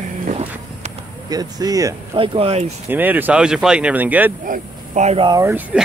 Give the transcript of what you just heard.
Good to see you. Likewise. You made her. So how was your flight and everything? Good? 5 hours.